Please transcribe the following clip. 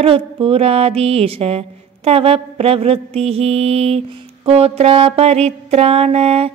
मरुत्पुराधीश तव प्रवृत्तिः। कोत्रा परित्राण।